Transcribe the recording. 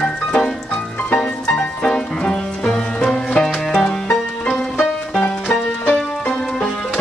(no speech)